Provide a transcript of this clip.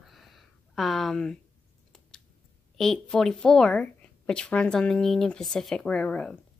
844, which runs on the Union Pacific Railroad.